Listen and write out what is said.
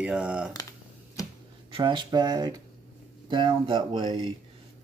Trash bag down, that way.